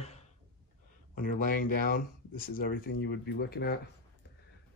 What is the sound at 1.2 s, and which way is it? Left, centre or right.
Speech, left.